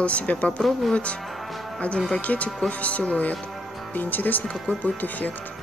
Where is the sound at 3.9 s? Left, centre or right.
Left.